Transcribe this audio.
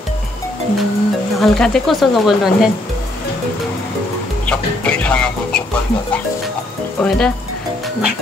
हल्का चाहिँ कोसँग बोल्नुहुन्थ्यो? सबैसँग बोल्छु। हो र?